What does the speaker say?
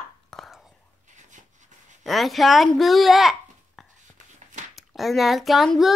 I can't do that. And I can't do.